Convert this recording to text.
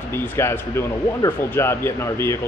These guys for doing a wonderful job getting our vehicle.